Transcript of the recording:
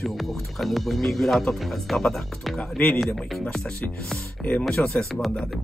王国とかヌーボイミグラートとかズダバダックとかレイリーでも行きましたし、もちろんセンスバンダーでも。